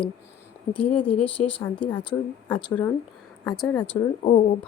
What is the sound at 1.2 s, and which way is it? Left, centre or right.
Speech, left.